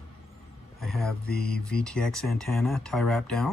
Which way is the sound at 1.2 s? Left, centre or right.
Left.